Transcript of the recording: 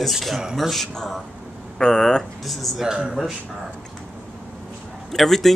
It's commercial. This is the commercial. Everything.